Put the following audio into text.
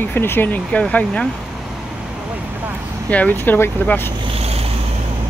Finishing and go home now. Wait for the bus. Yeah, we're just going to wait for the bus.